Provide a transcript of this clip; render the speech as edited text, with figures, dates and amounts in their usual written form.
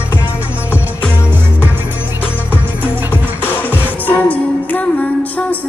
천진난만.